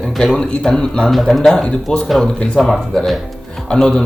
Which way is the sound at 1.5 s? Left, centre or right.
Centre.